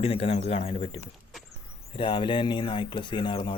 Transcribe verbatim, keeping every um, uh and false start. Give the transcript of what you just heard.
നിൽക്കാൻ നമുക്ക് കാണാൻ പറ്റും. രാവിലെ തന്നെ ഈ നായ്ക്കളെ സീനായിരുന്നു.